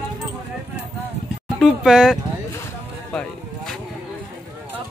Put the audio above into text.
YouTube पे।